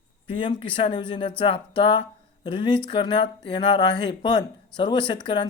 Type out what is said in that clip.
PM किसान योजनेचा हप्ता release करण्यात येणार आहे. पण सर्व शेतकऱ्यांनी.